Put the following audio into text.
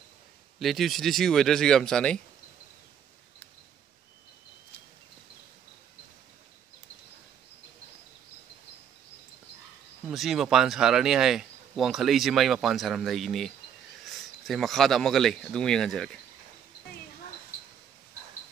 ꯂꯦꯇ꯭ꯌꯨꯁꯤꯗꯤ ꯁꯤ ꯋꯦꯗꯔꯁꯤꯒ ꯌꯥꯝ ꯆꯥꯅꯩ꯫ ꯃꯁꯤ ꯃꯄꯥꯟ ꯁꯥꯔꯅꯤ ꯍꯥꯏ, ꯋꯥꯡꯈꯠꯂꯛꯏꯁꯦ ꯃꯥꯏ ꯃꯄꯥꯟ ꯁꯥꯔꯝꯗꯥꯏꯒꯤꯅꯤ꯫ ꯑꯇꯩ ꯃꯈꯥꯗ ꯑꯃꯒ ꯂꯩ, ꯑꯗꯨ ꯌꯦꯡꯍꯟꯖꯔꯛꯀꯦ꯫